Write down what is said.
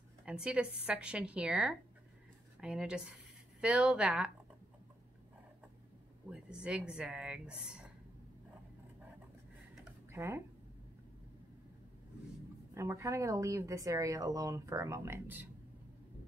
And see this section here? I'm gonna just fill that with zigzags. Okay. And we're kind of gonna leave this area alone for a moment.